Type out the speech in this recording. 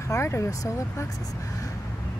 Heart or your solar plexus.